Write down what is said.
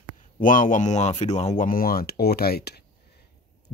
Want what I want to do and what I want out of it.